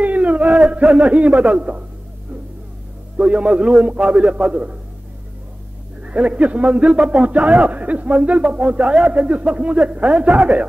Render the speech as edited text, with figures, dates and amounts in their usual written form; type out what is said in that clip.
रेत से नहीं बदलता। तो ये मजलूम काबिल कद्र है। यानी किस मंजिल पर पहुंचाया? इस मंजिल पर पहुंचाया कि जिस वक्त मुझे खींचा गया।